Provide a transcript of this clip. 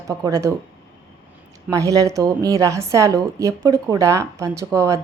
చెప్పకూడదు. మహిళలతో మీ రహస్యాలు ఎప్పుడు కూడా పంచుకోవద్దు.